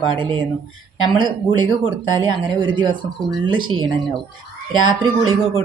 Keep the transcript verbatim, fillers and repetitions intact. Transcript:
പാടില്ലായിരുന്നു. നമ്മൾ ഗുളിക കൊടുത്താൽ അങ്ങനെ ഒരു ദിവസം ഫുള്ള് ക്ഷീണം തന്നെയാവും. രാത്രി ഗുളിക.